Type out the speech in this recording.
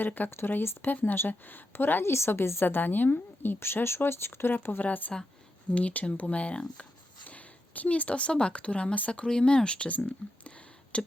Która jest pewna, że poradzi sobie z zadaniem, i przeszłość, która powraca niczym bumerang. Kim jest osoba, która masakruje mężczyzn? Czy